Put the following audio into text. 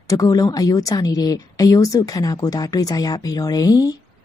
တကိုယ်လုံးအယိုးကျနေတဲ့အယိုးစုခန္ဓာကိုယ်သာတွေ့ကြရပေတော့တယ်။